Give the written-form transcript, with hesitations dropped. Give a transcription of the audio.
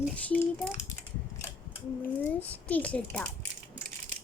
Dah. Mesti sedap.